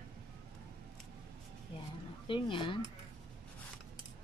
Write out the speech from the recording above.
Yan. After nyan,